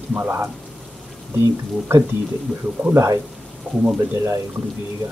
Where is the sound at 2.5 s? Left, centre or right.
Right.